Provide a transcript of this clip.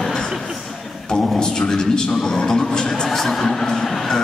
Pendant qu'on se gelait les miches, hein, dans nos couchettes, tout simplement.